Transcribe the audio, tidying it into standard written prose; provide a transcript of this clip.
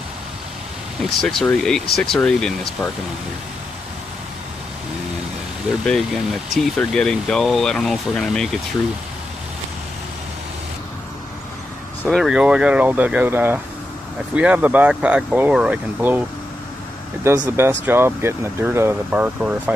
I think 6 or 8 in this parking lot here. And they're big, and the teeth are getting dull. I don't know if we're going to make it through. So there we go. I got it all dug out. If we have the backpack blower, I can blow. It does the best job getting the dirt out of the bark, or if I